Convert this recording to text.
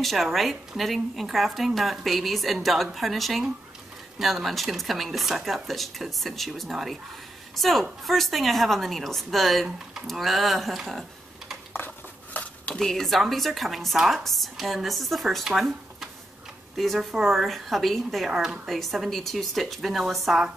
Show, right? Knitting and crafting, not babies and dog punishing. Now the munchkin's coming to suck up that since she was naughty. So, first thing I have on the needles, the Zombies Are Coming socks, and this is the first one. These are for hubby. They are a 72 stitch vanilla sock.